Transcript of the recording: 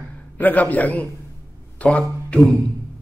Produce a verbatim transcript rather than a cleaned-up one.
Rất hấp dẫn, thoát trung.